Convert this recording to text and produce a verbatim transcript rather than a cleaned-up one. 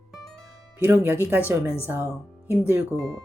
비록 여기까지 오면서 힘들고